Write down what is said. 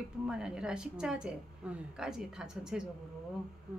뿐만이 아니라 식자재까지 다 전체적으로.